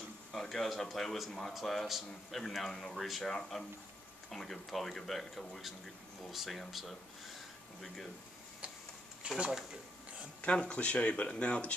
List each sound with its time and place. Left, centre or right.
0.3 s speech: centre
9.4 s speech: centre
10.4 s speech: left